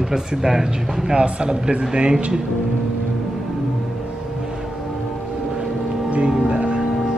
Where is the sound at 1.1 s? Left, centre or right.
Right.